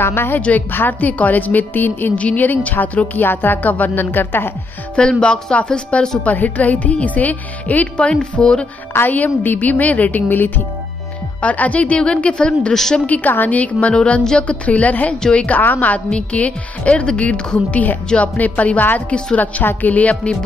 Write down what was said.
Drama है जो एक भारतीय कॉलेज में 3 इंजीनियरिंग छात्रों की यात्रा का वर्णन करता है। Film box office पर सुपरहिट रही थी। इसे 8.4 IMDb में रेटिंग मिली थी। और अजय देवगन की फिल्म दृश्यम की कहानी एक मनोरंजक थ्रिलर है जो एक आम आदमी के इर्द गिर्द घूमती है जो अपने परिवार की सुरक्षा के लिए अपनी।